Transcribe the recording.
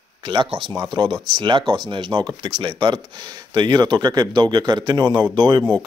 Clecos, man atrodo, Clecos, nežinau kaip tiksliai tart. Tai yra tokia kaip daugiakartinio naudojimo.